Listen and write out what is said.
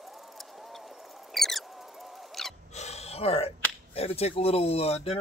All right, I had to take a little dinner.